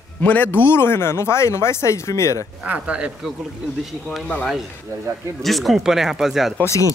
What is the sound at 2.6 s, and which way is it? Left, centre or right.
Speech, centre.